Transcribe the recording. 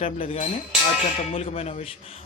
లేదు కానీ అత్యంత మూలికమైన విషయం.